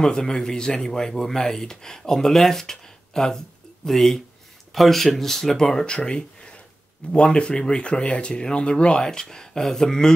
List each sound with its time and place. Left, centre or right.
0.0 s speech: centre
5.9 s a sound: left
7.1 s speech: left